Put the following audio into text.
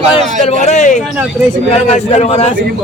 Sa dalawang aray. Magkano nga sa dalawang aray?